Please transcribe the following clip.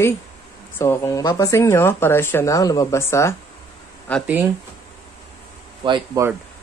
Okay? So, kung papansin nyo, para siya nang lumabas sa ating whiteboard.